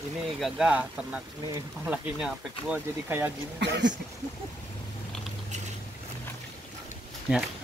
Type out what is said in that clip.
Ini gagah ternak ini lakinya apek gua jadi kayak gini guys. Ya.